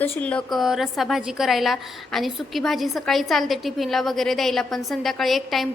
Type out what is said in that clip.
शिल्लक रस्सा भाजी करायला आणि सुकी भाजी सकाळी चालते टिफिनला वगैरे द्यायला, पण संध्याकाळी एक टाईम.